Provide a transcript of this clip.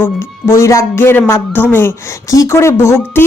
বৈরাগ্যের মাধ্যমে কি করে ভক্তি।